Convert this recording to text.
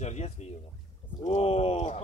О.